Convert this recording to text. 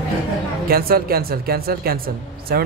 Cancel, cancel, cancel, cancel. 7.